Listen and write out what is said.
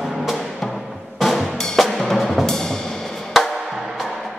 (no speech)